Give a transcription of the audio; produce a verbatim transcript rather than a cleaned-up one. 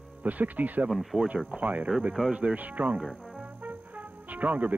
The sixty-seven Fords are quieter because they're stronger. Stronger.